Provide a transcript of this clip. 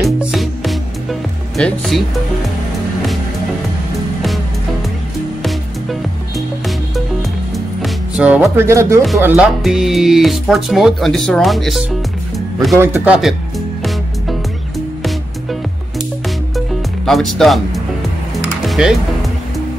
See? Okay, see? So what we're gonna do to unlock the sports mode on this Sur-Ron is we're going to cut it. Now it's done. Okay.